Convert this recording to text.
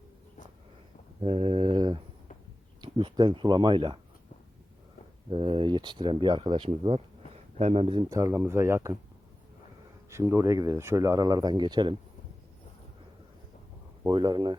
Üstten sulamayla yetiştiren bir arkadaşımız var. Hemen bizim tarlamıza yakın. Şimdi oraya gideceğiz. Şöyle aralardan geçelim. Boylarını.